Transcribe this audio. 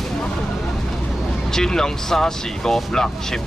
1、2、3、4、5、6、7。